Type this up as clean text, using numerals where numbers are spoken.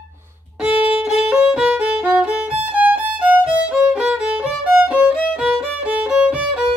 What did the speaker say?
(no speech)